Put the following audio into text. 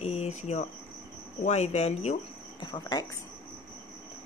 Is your y value, f of x.